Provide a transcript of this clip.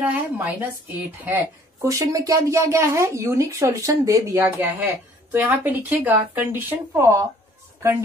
है -8 है। क्वेश्चन में क्या दिया गया है, यूनिक सॉल्यूशन दे दिया गया है। तो यहाँ पे लिखिएगा कंडीशन फॉर।